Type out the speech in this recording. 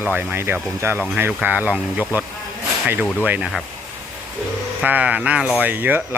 ลอยไหมเดี๋ยวผมจะลองให้ลูกค้าลองยกรถให้ดูด้วยนะครับ ถ้าหน้าลอยเยอะ